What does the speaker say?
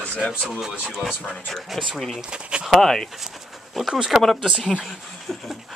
Absolutely, she loves furniture. Hi, sweetie. Hi. Look who's coming up to see me.